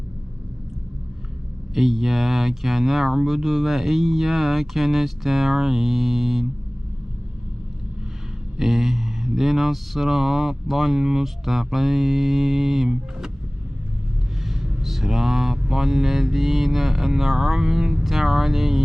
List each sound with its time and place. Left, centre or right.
1.7 s speech: centre
8.5 s speech: centre
14.5 s speech: centre